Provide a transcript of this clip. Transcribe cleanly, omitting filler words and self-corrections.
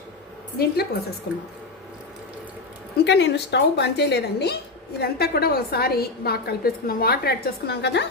దీంట్లో పోసేసుకుందాం. ఇంకా నేను స్టవ్ బంద్ చేయలేదండి. ఇదంతా కూడా ఒకసారి బాగా కలిపేసుకుందాం. వాటర్ యాడ్ చేసుకున్నాం కదా.